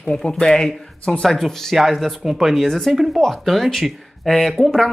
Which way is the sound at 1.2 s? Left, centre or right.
Centre.